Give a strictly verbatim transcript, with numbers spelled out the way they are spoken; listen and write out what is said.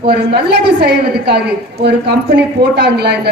ஒரு நல்லது செய்வதுக்காக ஒரு கம்பெனி போட்டாங்களா இந்த?